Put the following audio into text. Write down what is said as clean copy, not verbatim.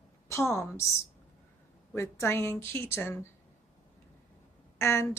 Poms with Diane Keaton. And